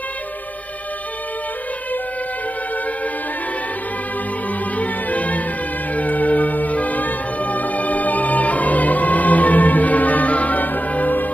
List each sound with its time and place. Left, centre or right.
4.7 s music: left